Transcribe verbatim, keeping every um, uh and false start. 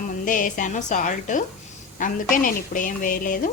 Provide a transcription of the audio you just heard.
ముందే వేసాను సాల్ట్, అందుకే నేను ఇప్పుడు ఏం వేయలేదు.